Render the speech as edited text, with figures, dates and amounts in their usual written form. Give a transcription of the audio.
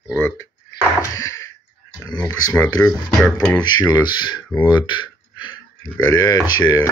Вот. Ну, посмотрю, как получилось. Вот. Горячее.